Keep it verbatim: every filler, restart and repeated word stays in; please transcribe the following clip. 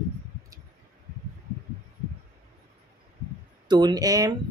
Tun M.